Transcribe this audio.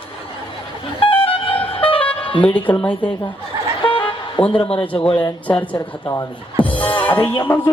Medical माहिती आहे का? उंदर मरायच्या गोळ्या आणि चार चार खाताव आम्ही. आता.